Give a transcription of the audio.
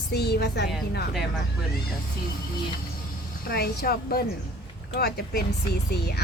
4ว่าสันพี่น้อง ผู้ใดมักเบิ้ลก็44 ใครชอบเบิ้ลก็จะเป็น44